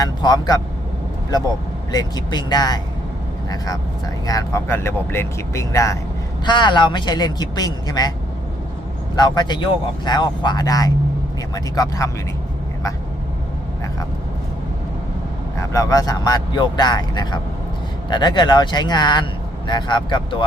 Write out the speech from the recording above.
พร้อมกับ ระบบ lane keeping ได้ นะครับใช้งานพร้อมกับระบบ lane keeping ได้ ถ้าเราไม่ใช้ lane keeping ใช่ไหม เราก็จะโยกออกซ้ายออกขวาได้ เนี่ยเหมือนที่ก๊อฟทำอยู่นี่ เห็นปะ นะครับ เราก็สามารถโยกได้นะครับ แต่ถ้าเกิดเราใช้งานนะครับกับตัว